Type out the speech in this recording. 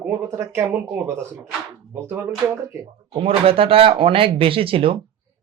কোমর ব্যথাটা কেমন কোমর ব্যথা ছিল একটু বলতে পারবেন কি আমাদেরকে? কোমর ব্যথাটা অনেক বেশি ছিল।